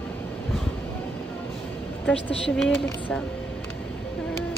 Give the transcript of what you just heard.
То, что шевелится.